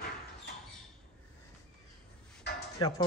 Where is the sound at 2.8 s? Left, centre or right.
Centre.